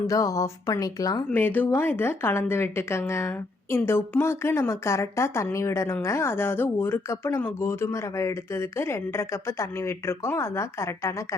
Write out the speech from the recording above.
வந்து ஆஃப் பண்ணிக்கலாம். மெதுவாக இதை கலந்து விட்டுக்கங்க. இந்த உப்புமாக்கு நம்ம கரெக்டாக தண்ணி விடணுங்க. அதாவது 1 கப்பு நம்ம கோதுமை ரவை எடுத்ததுக்கு 2.5 கப்பு தண்ணி விட்டுருக்கோம். அதான் கரெக்டான.